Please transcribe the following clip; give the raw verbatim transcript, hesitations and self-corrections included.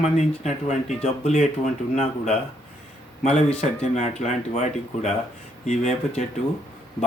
సంబంధించినటువంటి జబ్బులు ఎటువంటి ఉన్నా కూడా, మల విసర్జన అట్లాంటి వాటికి కూడా ఈ వేప చెట్టు.